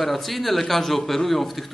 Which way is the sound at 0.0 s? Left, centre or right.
Centre.